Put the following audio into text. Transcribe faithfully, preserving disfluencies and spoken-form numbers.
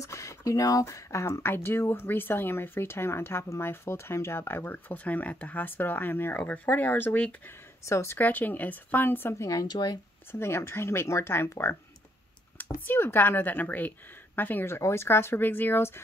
You know, um, I do reselling in my free time on top of my full-time job. I work full-time at the hospital. I am there over forty hours a week. So scratching is fun, something I enjoy, something I'm trying to make more time for. Let's see what we've got under that number eight. My fingers are always crossed for big zeros.